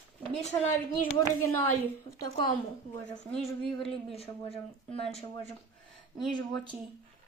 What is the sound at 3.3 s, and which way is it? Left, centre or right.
Speech, centre.